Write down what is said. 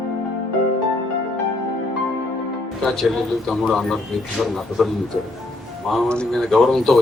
అక్క, చెల్లెళ్ళు, తమ్ముడు అందరికీ నా కృతజ్ఞతలు. మా వాడి మీద గౌరవంతో.